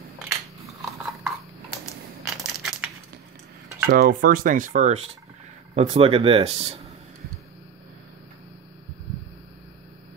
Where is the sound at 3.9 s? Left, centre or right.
Right.